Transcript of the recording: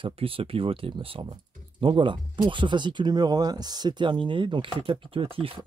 Ça puisse se pivoter, me semble. Donc voilà, pour ce fascicule numéro 1, c'est terminé. Donc récapitulatif,